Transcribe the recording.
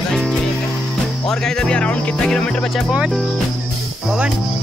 और गाइस अभी अराउंड कितना किलोमीटर बचा है पवन? पवन?